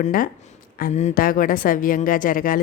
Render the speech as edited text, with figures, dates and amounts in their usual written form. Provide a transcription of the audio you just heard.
అంతా కూడా సవ్యంగా జరగాలి.